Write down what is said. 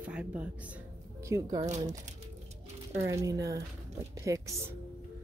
$5. Cute garland. Or I mean, like picks.